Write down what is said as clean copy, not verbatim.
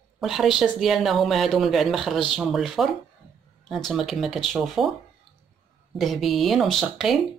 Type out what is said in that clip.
والحريشات ديالنا هما هادو من بعد ما خرجتهم من الفرن، هانتوما كما كتشوفوا ذهبيين ومشقين.